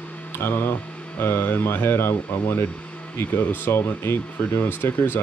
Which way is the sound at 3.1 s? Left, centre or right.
Left.